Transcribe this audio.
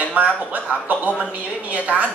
มาผมก็ถามตกลงมันมีไม่มีอาจารย์